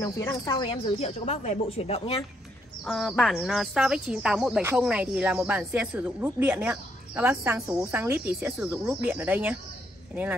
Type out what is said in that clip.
Phía đằng sau thì em giới thiệu cho các bác về bộ chuyển động nha. Bản Stavic 98170 này thì là một bản xe sử dụng rúp điện đấy ạ. Các bác sang số sang lít thì sẽ sử dụng rúp điện ở đây nha. Nên là